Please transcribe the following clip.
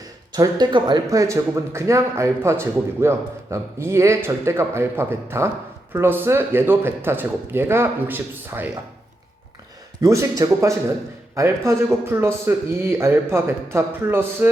절대값 알파의 제곱은 그냥 알파 제곱이고요. 다음 2의 절대값 알파 베타 플러스 얘도 베타 제곱, 얘가 64예요. 요식 제곱하시면 알파 제곱 플러스 2 알파 베타 플러스.